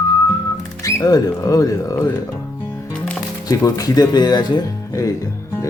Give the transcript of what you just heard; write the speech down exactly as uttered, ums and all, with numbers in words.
ওরে বাবা, ওরে বাবা, ওরে বাবা। চিকুর খিদে পেয়ে গেছে। এই যে।